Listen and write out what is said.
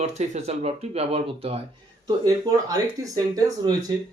অর্থে ফ্রেজাল ভার্বটি ব্যবহার করতে হয়। তো এরপর আরেকটি সেন্টেন্স রয়েছে।